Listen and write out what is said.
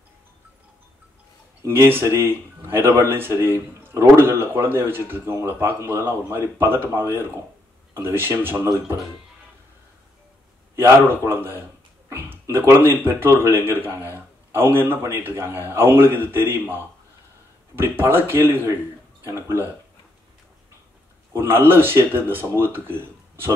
இங்கேயும் சரி, ஹைதராபாத்லேயும் சரி, ரோடுகளில் குழந்தைய வச்சுட்டு இருக்கவங்கள பார்க்கும்போதெல்லாம் ஒரு மாதிரி பதட்டமாகவே இருக்கும். அந்த விஷயம் சொன்னதுக்கு பிறகு யாரோட குழந்தை, இந்த குழந்தையின் பெற்றோர்கள் எங்கே இருக்காங்க, அவங்க என்ன பண்ணிகிட்டு இருக்காங்க, அவங்களுக்கு இது தெரியுமா, இப்படி பல கேள்விகள் எனக்குள்ள. ஒரு நல்ல விஷயத்தை இந்த சமூகத்துக்கு சொல்ல.